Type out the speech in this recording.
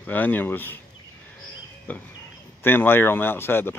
The onion was the thin layer on the outside of the